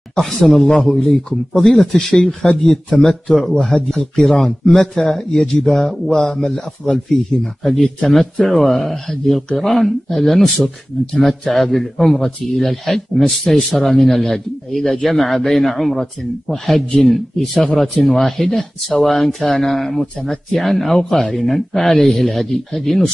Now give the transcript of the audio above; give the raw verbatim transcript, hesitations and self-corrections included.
أحسن الله إليكم. فضيلة الشيخ، هدي التمتع وهدي القرآن متى يجب وما الأفضل فيهما؟ هدي التمتع وهدي القرآن هذا نسك، من تمتع بالعمرة إلى الحج فما استيسر من الهدي. فإذا جمع بين عمرة وحج في سفرة واحدة سواء كان متمتعا أو قارنا فعليه الهدي، هدي نسك.